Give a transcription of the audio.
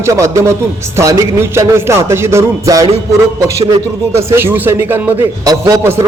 माध्यमातून स्थानिक न्यूज चॅनल्सला हाताशी धरून जाणीवपूर्वक पक्ष नेतृत्व तसेच शिवसैनिकांमध्ये अफवा पसरवण्याचा.